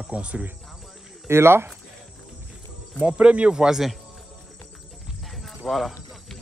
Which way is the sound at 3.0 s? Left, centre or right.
Right.